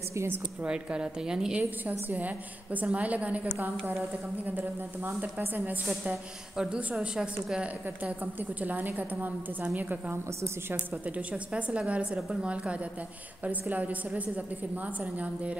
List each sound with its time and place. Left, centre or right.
0.1 s a woman's voice: right
0.6 s a woman's voice: centre
1.6 s a woman's voice: right
4.5 s a woman's voice: right
6.5 s a woman's voice: centre
7.6 s a woman's voice: centre